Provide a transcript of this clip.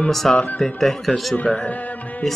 मसाफतें तय कर चुका है।